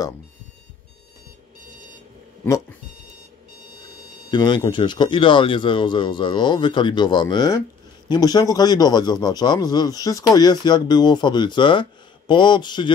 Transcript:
No. Jedną ręką ciężko. Idealnie 000, wykalibrowany. Nie musiałem go kalibrować, zaznaczam. Wszystko jest jak było w fabryce. Po 30.